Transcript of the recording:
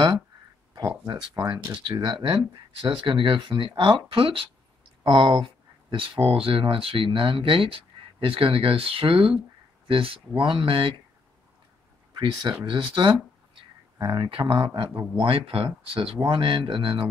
Pot, that's fine. Let's do that then. So that's going to go from the output of this 4093 NAND gate. It's going to go through this 1 meg preset resistor and come out at the wiper. So it's one end and then a